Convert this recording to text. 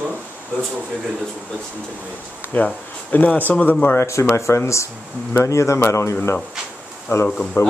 በጽሁፍ የገለጹበት እንትን ነው። Yeah. And some of them are actually my friends. Many of them I don't even know. አላውቅም። But.